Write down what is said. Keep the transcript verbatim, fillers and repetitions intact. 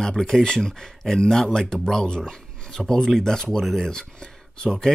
Application and not like the browser. Supposedly that's what it is. So, okay.